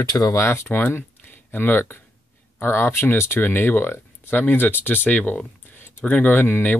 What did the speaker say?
To the last one, and look, our option is to enable it. So that means it's disabled. So we're going to go ahead and enable.